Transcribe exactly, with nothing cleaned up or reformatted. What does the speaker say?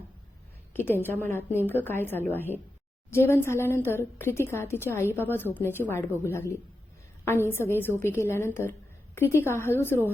की त्यांच्या मनात नेमकं काय चालू आहे. जेवण झाल्यानंतर कृतिका तिच्या आई बाबा झोपण्याची वाट बघू लागली आणि सगळे झोपी गेल्यानंतर कृतिका हळूच रोहन.